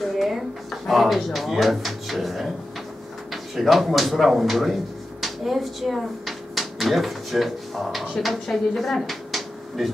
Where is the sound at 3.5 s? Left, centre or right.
Centre.